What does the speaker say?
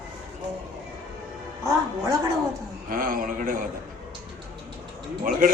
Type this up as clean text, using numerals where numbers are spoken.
ಒಳಗಡೆ ಹೋದ. ಹಾ, ಒಳಗಡೆ ಹೋದ, ಒಳಗಡೆ.